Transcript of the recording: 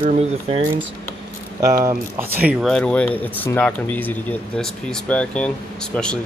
Remove the fairings. I'll tell you right away, it's not going to be easy to get this piece back in, especially